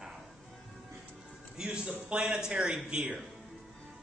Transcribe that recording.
Use the planetary gear.